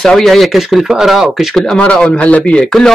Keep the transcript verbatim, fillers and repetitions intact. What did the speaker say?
نساويها هي كشك الفقرة أو كشك الأمراء أو المهلبية، كله.